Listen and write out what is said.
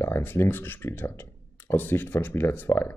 1 links gespielt hat, aus Sicht von Spieler 2.